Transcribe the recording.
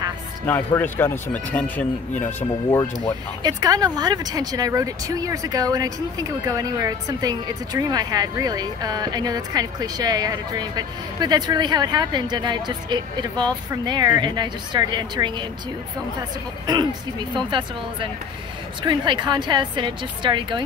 Now, I've heard it's gotten some attention, you know, some awards and whatnot. It's gotten a lot of attention. I wrote it 2 years ago, and I didn't think it would go anywhere. It's a dream I had, really. I know that's kind of cliche, I had a dream, but that's really how it happened, and it evolved from there, and I just started entering into film festivals and screenplay contests, and it just started going.